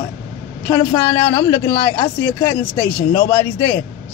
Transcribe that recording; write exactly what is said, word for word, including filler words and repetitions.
Trying to find out, I'm looking like I see a cutting station. Nobody's there.